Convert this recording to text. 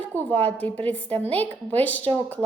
Куватий представник вищого класу.